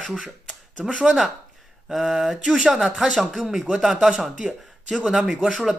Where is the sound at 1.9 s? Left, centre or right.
Centre.